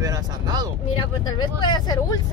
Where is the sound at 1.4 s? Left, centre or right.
Centre.